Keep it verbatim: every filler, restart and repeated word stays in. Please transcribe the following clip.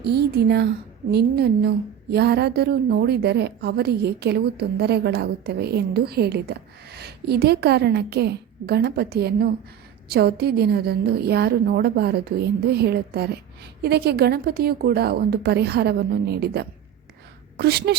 ಈ ದಿನ ನಿನ್ನನ್ನು ಯಾರಾದರೂ ನೋಡಿದರೆ ಅವರಿಗೆ ಕೆಲವು ತೊಂದರೆಗಳಾಗುತ್ತವೆ ಎಂದು ಹೇಳಿದ. ಇದೇ ಕಾರಣಕ್ಕೆ ಗಣಪತಿಯನ್ನು ಚೌತಿ ದಿನದಂದು ಯಾರು ನೋಡಬಾರದು ಎಂದು ಹೇಳುತ್ತಾರೆ. ಇದಕ್ಕೆ ಗಣಪತಿಯು ಕೂಡ ಒಂದು ಪರಿಹಾರವನ್ನು ನೀಡಿದ. ಕೃಷ್ಣ.